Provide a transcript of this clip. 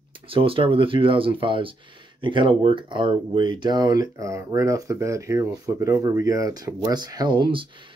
So we'll start with the 2005s and kind of work our way down. Right off the bat here, we'll flip it over. We got Wes Helms.